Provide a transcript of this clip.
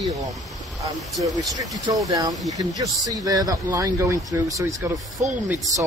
On. And we've stripped it all down. You can just see there that line going through, so it's got a full midsole.